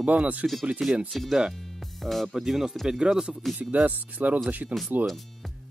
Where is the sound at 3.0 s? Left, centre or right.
Right.